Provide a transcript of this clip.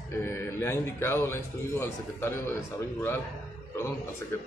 Le ha indicado, le ha instruido al secretario de Desarrollo Rural, perdón, al secretario.